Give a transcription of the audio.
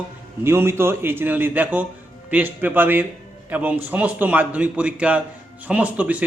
নিয়মিত এই চ্যানেলটি দেখো, টেস্ট পেপারের এবং সমস্ত মাধ্যমিক পরীক্ষার সমস্ত বিষয়।